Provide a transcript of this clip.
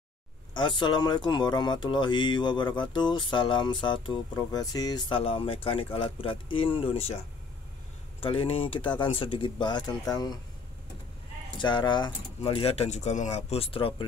Assalamualaikum warahmatullahi wabarakatuh. Salam satu profesi, salam mekanik alat berat Indonesia. Kali ini kita akan sedikit bahas tentang cara melihat dan juga menghapus trouble.